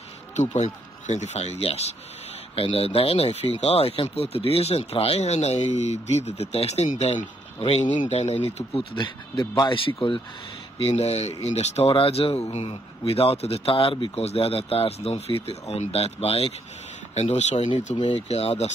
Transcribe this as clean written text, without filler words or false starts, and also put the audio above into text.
2.25, yes. And then I think, oh, I can put this and try, and I did the testing. Then raining, then I need to put the bicycle in the storage without the tire, because the other tires don't fit on that bike. And also I need to make other